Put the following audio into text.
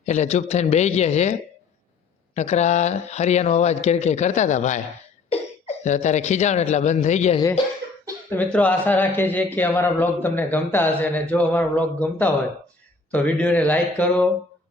એટલે ચૂપ થઈને બેસી ગયા છે. નકરા હરિયાનો અવાજ કે કે કરતા હતા ભાઈ, તો અત્યારે ખીજાણ એટલે બંધ થઈ ગયા છે. તો મિત્રો, આશા રાખીએ છીએ કે અમારા બ્લોગ તમને ગમતા હશે અને જો અમારા બ્લોગ ગમતા હોય તો વિડીયોને લાઈક કરો.